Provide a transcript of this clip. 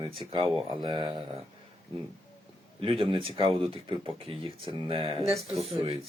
Не цікаво, але людям не цікаво до тих пір, поки їх це не стосується.